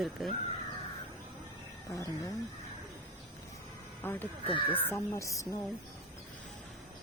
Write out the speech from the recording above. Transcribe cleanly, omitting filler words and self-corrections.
இருக்கு பாருங்க. அடுத்தது சம்மர் ஸ்னோ.